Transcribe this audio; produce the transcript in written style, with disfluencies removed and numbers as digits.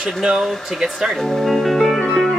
Should know to get started.